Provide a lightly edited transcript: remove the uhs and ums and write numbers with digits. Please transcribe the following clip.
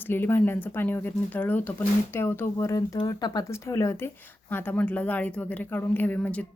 असलेली भांड्यांचं पाणी वगैरे नितळलं होतं, पण मी त्या तोपर्यंत टपातच ठेवले होते. मग आता म्हटलं जाळीत वगैरे काढून घ्यावे म्हणजे.